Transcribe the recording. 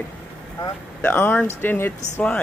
Huh? The arms didn't hit the slide.